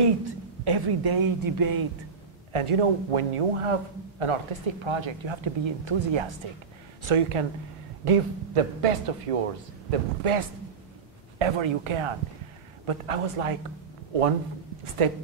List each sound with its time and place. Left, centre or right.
0.0 s a woman's voice: right
2.5 s a woman's voice: right